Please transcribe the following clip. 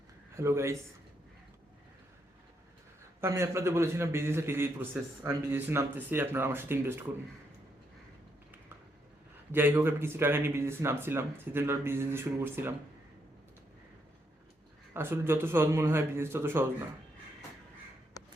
Hello guys, আমি আপনাদের বলেছিলাম বিজনেস একটা ইজি প্রসেস। আমি বিজনেসে নামতেছি, আপনারা আমার সাথে ইনভেস্ট করুন। যাই হোক, আমি কিছু টাকা নিয়ে বিজনেসে নামছিলাম, সেজন্য বিজনেস শুরু করছিলাম। আসলে যত সহজ মনে হয় বিজনেস তত সহজ না।